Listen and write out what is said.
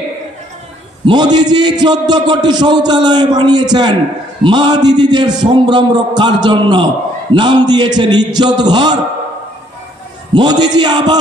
মোদিজি 14 কোটি শৌচালয় বানিয়েছেন মা দিদিদের সম্ভ্রম রক্ষার জন্য, নাম দিয়েছেন ইজ্জত ঘর। মোদিজি আবাস।